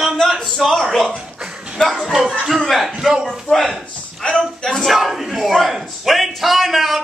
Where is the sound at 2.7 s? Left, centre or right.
Centre.